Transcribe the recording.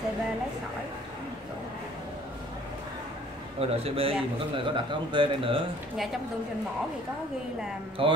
Lấy sỏi. ERCP gì mà có người có đặt cái ống T đây nữa. Dạ, trong tường trình mổ thì có ghi là. Thôi.